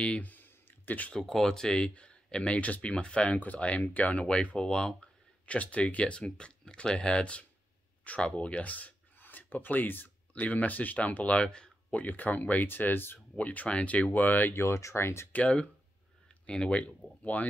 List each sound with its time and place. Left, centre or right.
0.0 s speech: left
0.3 s a sound: left
1.2 s speech: centre
5.6 s speech: left
11.4 s speech: centre
11.9 s speech: left
13.4 s speech: left
14.5 s speech: left
15.0 s speech: left
15.3 s speech: left
17.2 s speech: left